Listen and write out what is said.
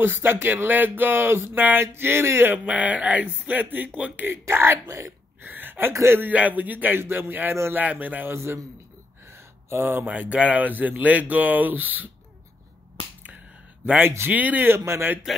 Was stuck in Lagos, Nigeria, man. I swear to fucking God, man. I'm crazy, but you guys know me. I don't lie, man. I was in, oh my God, I was in Lagos, Nigeria, man. I tell